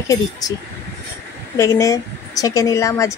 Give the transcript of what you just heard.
রেখে দিচ্ছি। বেগনে ছেঁকে নিলাম আজ।